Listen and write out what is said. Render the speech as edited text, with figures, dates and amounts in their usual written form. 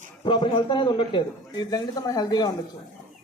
Proper health అనేది ఉండట్లేదు. ఈ రెండింటితో మనం హెల్తీగా ఉండొచ్చు.